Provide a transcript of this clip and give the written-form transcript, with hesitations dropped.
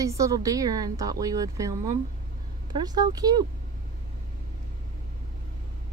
These little deer and thought we would film them. They're so cute.